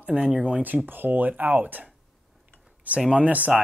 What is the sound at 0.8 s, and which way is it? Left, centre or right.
Speech, right.